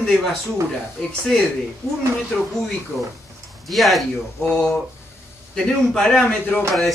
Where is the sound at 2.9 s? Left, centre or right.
Left.